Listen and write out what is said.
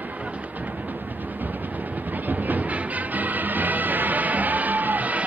I didn't hear you.